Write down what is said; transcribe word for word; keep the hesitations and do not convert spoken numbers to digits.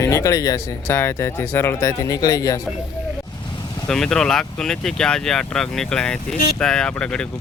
નીકળી ગયા છે, સહાયતાથી સરળતાથી નીકળી ગયા છે. તો મિત્રો, લાગતું નથી કે આજે આ ટ્રક નીકળે અહીંથી. આપણે ઘડીક.